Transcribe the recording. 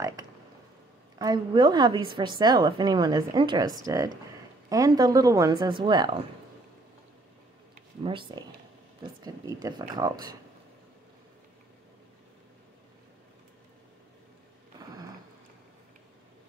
Like. I will have these for sale if anyone is interested, and the little ones as well. Mercy, this could be difficult.